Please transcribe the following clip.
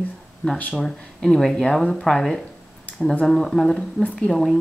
Not sure. Anyway, yeah, I was a private. And those are my little mosquito wings.